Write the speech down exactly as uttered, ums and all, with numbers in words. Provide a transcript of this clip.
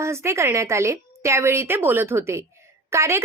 हस्ते करण्यात आले, त्यावेळी ते बोलत होते. कार्यक्रम.